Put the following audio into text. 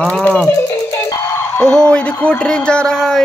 ओहो ये देखो ट्रेन जा रहा है।